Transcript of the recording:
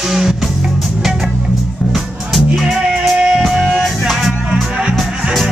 Yeah.